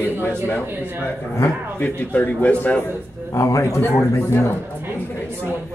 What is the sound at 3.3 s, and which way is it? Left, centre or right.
Speech, left.